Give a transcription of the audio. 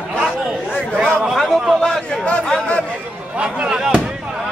Venga, bajando un poco aquí. Va bien, va bien.